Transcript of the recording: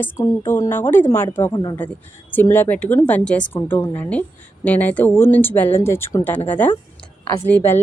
చేసుకుంటూ ఉన్నా కూడా ఇది మాడిపోకుండా ఉంటుంది. సిమ్లో పెట్టుకుని పని చేసుకుంటూ ఉండండి. నేనైతే ఊరు నుంచి బెల్లం తెచ్చుకుంటాను కదా, అసలు ఈ బెల్లం.